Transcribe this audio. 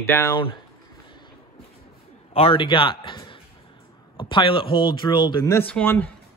Down. Already got a pilot hole drilled in this one.